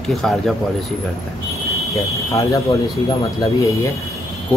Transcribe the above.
की ख़ारजा पॉलिसी करता है। कहते हैं ख़ारजा पॉलिसी का मतलब ही यही है।